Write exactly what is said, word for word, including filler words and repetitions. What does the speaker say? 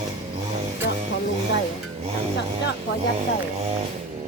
เจาะพอลงได้เจาะเจาะพอยัดได้